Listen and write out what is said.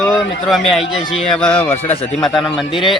તો મિત્રો, અમે આવી જાય છીએ હવે વરસડા સતી માતાના મંદિરે.